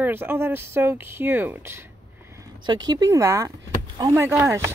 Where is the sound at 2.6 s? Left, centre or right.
Right.